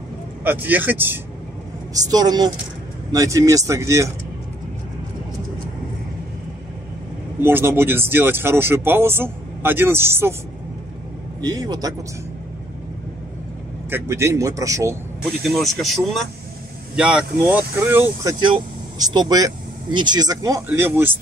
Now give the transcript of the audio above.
Отъехать в сторону, найти место, где можно будет сделать хорошую паузу. 11 часов. И вот так вот как бы день мой прошел. Будет немножечко шумно. Я окно открыл. Хотел, чтобы не через окно, левую